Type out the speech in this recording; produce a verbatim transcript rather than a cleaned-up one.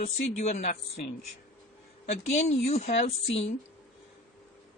Proceed your next range. Again you have seen.